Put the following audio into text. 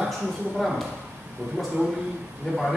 Αυτό το πράγμα. Ότι είμαστε όλοι μια παρέα.